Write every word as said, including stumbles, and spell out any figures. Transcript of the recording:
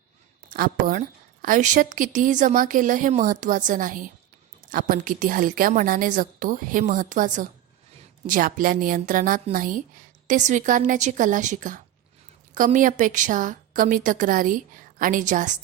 आपण आयुष्यात कितीही जमा केलं हे महत्त्वाचं नाही, आपण किती हलक्या मनाने जगतो हे महत्त्वाचं. जे आपल्या नियंत्रणात नाही ते स्वीकारण्याची कला शिका. कमी अपेक्षा, कमी तक्रारी आणि जास्त.